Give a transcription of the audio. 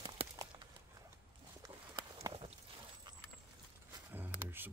There's some